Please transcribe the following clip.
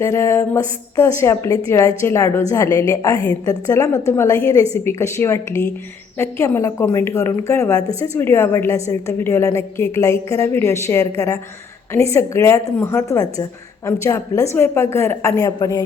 तर मस्त असे आपले तिळाचे लाडू झालेले आहेत. तर चला मग, तुम्हाला ही रेसिपी कशी वाटली नक्की आम्हाला कॉमेंट करून कळवा. तसेच व्हिडिओ आवडला असेल तर व्हिडिओला नक्की एक लाईक करा, व्हिडिओ शेअर करा आणि सगळ्यात महत्त्वाचं, आमच्या आपलं स्वयंपाकघर आणि आपण या.